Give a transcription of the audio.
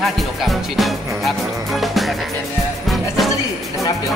5 กิโลกรัมทีเดียวนะครับ ก็จะเป็น accessory นะครับเดี๋ยว